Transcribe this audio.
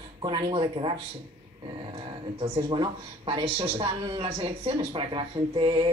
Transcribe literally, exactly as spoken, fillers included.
Con ánimo de quedarse. Eh, entonces, bueno, para eso están las elecciones, para que la gente.